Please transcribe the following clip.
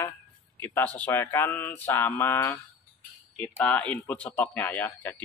Kita sesuaikan sama kita input stoknya ya. Jadi